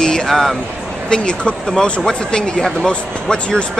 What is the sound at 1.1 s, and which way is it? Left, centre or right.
Speech, centre.